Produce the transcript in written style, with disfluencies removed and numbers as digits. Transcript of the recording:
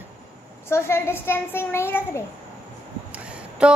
Social distancing नहीं रख रहे। तो।